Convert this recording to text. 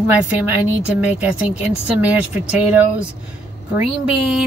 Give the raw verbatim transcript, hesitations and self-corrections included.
My family, I need to make, I think, instant mashed potatoes, green beans.